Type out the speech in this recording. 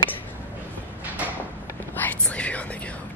Wyatt's sleeping on the couch.